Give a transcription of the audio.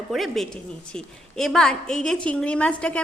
করে বেটে নিয়েছি। এবার এই যে চিংড়ি মাছটাকে।